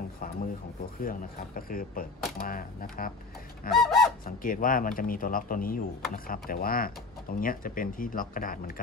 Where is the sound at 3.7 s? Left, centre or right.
Centre.